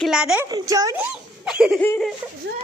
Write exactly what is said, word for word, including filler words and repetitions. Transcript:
खिला दे चौनी।